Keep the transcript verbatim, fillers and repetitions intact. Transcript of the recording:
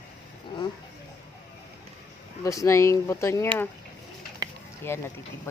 Oh. Bus na yung buto niya. Yan, natitibag.